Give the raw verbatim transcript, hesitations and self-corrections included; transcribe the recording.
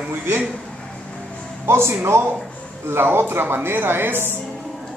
Muy bien. O si no, la otra manera es.